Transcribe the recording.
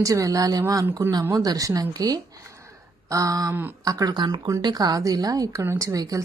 నుంచి వెళ్ళాలేమో అనుకున్నాము దర్శనంకి. అక్కడ కనుక్కుంటే కాదు, ఇలా ఇక్కడ నుంచి వెహికల్స్.